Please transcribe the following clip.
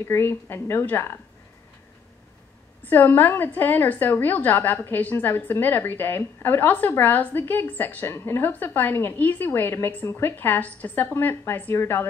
Degree and no job. So among the 10 or so real job applications I would submit every day, I would also browse the gig section in hopes of finding an easy way to make some quick cash to supplement my $0